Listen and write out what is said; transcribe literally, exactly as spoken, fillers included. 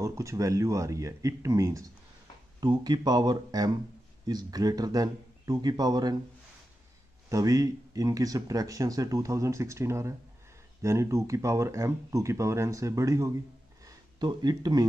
और कुछ वैल्यू आ रही है। It means to की power m is greater than two की पावर एन, तभी इनकी सब्ट्रैक्शन से two thousand sixteen आ रहा है, यानी टू की power M to की पावर एन से बड़ी होगी। तो it mean.